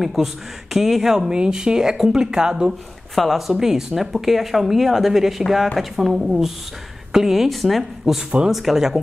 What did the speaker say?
Que realmente é complicado falar sobre isso, né? Porque a Xiaomi, ela deveria chegar cativando os clientes, né? Os fãs que ela já